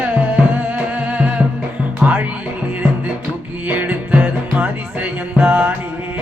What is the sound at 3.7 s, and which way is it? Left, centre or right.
Music, right.